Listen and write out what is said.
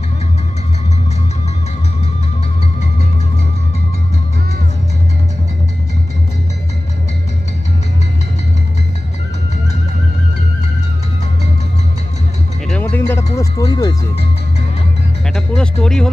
এটার মধ্যে কিন্তু একটা পুরো স্টোরি রয়েছে, একটা পুরো স্টোরি।